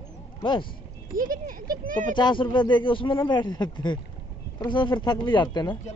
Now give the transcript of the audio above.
बस। ये कितने तो 50 रुपये दे के उसमें ना बैठ जाते, पर उसमें फिर थक भी जाते ना।